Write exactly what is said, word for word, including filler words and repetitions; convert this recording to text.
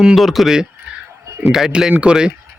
সুন্দর করে গাইডলাইন করে।